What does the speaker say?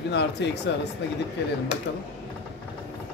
Bin artı eksi arasında gidip gelelim bakalım.